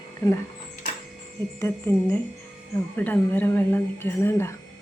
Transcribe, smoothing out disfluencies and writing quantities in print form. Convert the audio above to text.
കണ്ട, മുറ്റത്തിന്റെ അവിടം വരെ വെള്ളം നിൽക്കുകയാണ്. കണ്ട.